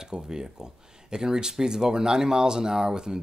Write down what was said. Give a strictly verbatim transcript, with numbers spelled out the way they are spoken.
Vehicle. It can reach speeds of over ninety miles an hour with an